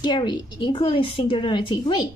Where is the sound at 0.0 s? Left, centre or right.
Centre.